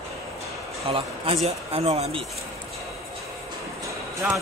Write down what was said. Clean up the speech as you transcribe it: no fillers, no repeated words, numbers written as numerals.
好了，安装完毕。然后。